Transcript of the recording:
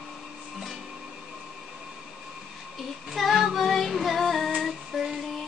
Ikaw ay nagbalik.